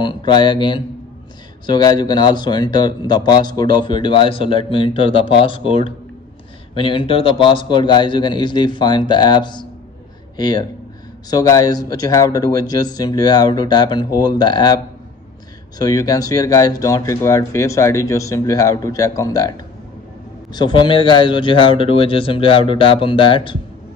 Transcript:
Try again. So guys, you can also enter the passcode of your device. So let me enter the passcode. When you enter the passcode guys, you can easily find the apps here. So guys, what you have to do is just simply you have to tap and hold the app. So you can see here guys, don't require Face ID, just simply have to check on that. So from here guys, what you have to do is just simply have to tap on that.